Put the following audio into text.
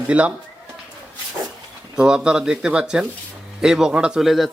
দিলাম। তো আপনারা দেখতে পাচ্ছেন এই বকনাটা চলে যাচ্ছে।